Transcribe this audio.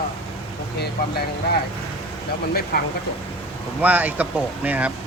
โอเคความแรงได้ แล้วมันไม่พังก็จบ ผมว่าไอ้กระโปรงเนี่ยครับ